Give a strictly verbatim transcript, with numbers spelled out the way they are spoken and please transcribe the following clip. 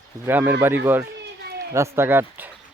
গ্রামের বাড়িঘর, রাস্তাঘাট।